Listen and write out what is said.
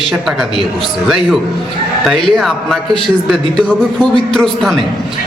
টাকা দিয়ে করছে। যাই হোক, তাইলে আপনাকে সেজদা দিতে হবে পবিত্র স্থানে।